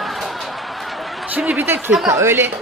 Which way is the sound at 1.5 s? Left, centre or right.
Right.